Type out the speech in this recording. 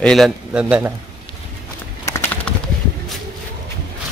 Đi lên lên đây nè.